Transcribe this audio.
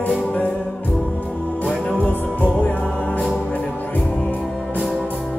When I was a boy, I had a dream.